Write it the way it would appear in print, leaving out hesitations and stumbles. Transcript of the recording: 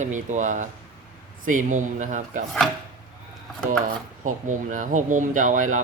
จะมีตัว 4 มุมนะครับกับ ตัว 6 มุมนะ6มุมจะเอาไว้รับ